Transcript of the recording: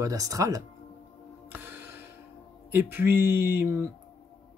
Adastral. Et puis,